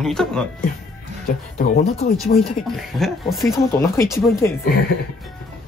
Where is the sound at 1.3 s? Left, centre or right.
Left.